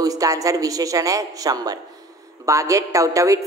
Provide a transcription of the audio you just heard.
तो इसका आंसर विशेषण है 100। बागेत टवटवीत।